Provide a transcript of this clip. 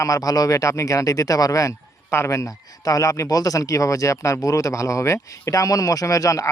আমার ভালো হবে, এটা আপনি গ্যারান্টি দিতে পারবেন? পারবেন না। তাহলে আপনি বলতেছেন কীভাবে যে আপনার বোরোতে ভালো হবে? এটা এমন মৌসুমের।